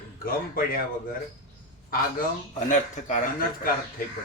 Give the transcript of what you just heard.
ગમ પડ્યા વગર આગમ અનર્થકારક અનર્થકારક થઈ પડે.